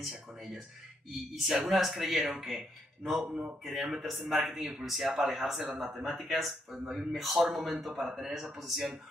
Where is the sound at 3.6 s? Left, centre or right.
Centre.